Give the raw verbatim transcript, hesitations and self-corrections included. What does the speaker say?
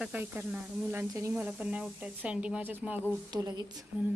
आता काय करणार, मुलांच्यानी मला पण नाही उठतायत. सँडी माझ्याच मागं उठतो लगेच म्हणून.